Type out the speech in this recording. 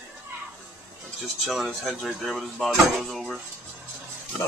He's just chilling, his head's right there, but his body goes over. About